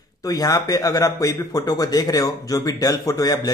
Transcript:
तो यहाँ पे अगर आप कोई भी फोटो को देख रहे हो, जो भी डल फोटो या ब्लरी।